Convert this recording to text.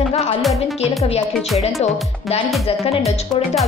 అల్లు అరవింద్ కీలక వ్యాఖ్యలు చేయడంతో దానికి జక్కన్న నొచ్చుకోవడంతో.